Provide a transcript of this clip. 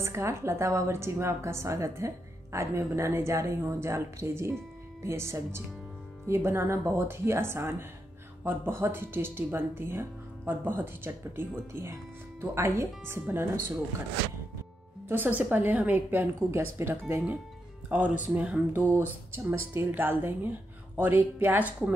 नमस्कार, लता बावर्ची में आपका स्वागत है। आज मैं बनाने जा रही हूँ जालफ्रेजी भेज सब्जी। ये बनाना बहुत ही आसान है और बहुत ही टेस्टी बनती है और बहुत ही चटपटी होती है। तो आइए इसे बनाना शुरू करते हैं। तो सबसे पहले हम एक पैन को गैस पे रख देंगे और उसमें हम 2 चम्मच तेल डाल देंगे और एक प्याज को।